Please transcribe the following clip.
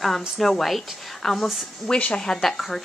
Snow White. I almost wish I had that cartridge.